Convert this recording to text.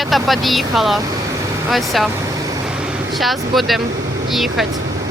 Це під'їхала. Ось. Зараз будемо їхати.